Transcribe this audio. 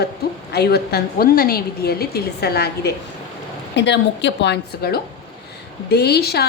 51ನೇ ವಿಧಿಯಲ್ಲಿ ತಿಳಿಸಲಾಗಿದೆ. ಇದರ ಮುಖ್ಯ ಪಾಯಿಂಟ್ಸ್ಗಳು: ದೇಶ.